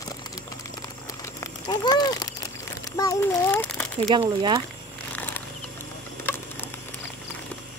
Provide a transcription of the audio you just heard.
Pegang bayinya. Pegang lu ya.